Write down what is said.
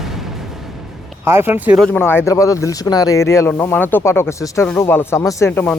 Hi friends, ఈరోజు మనం హైదరాబాద్ దిల్సుఖ్నగర్ ఏరియాలో ఉన్నాం. మనతో పాటు ఒక సిస్టర్ ఉన్నారు. వాళ్ళ సమస్య ఏంటో మనం